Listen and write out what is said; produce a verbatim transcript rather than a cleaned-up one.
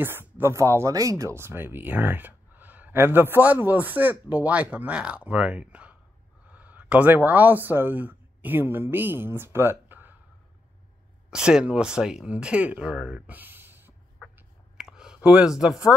The fallen angels, maybe. Right. And the flood was sent to wipe them out. Right. Because they were also human beings, but sin was Satan too. Right. Who is the first.